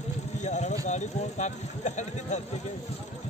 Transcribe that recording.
यार गाड़ी कौन गाड़ी धरती।